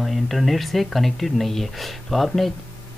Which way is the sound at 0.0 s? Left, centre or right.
Centre.